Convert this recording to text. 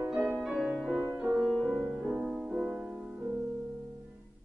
(no speech)